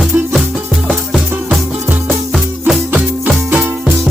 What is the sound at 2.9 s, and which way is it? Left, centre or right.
Music, right.